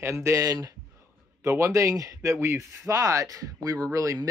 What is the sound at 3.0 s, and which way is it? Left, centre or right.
Speech, right.